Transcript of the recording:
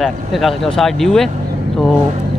है, फिर खा सकते हो। साथ ड्यू है तो।